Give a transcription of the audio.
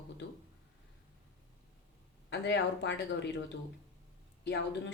ಅಂದರೆ ಅವ್ರ ಪಾಡಿಗೆ ಅವ್ರು ಇರೋದು, ಯಾವುದನ್ನು.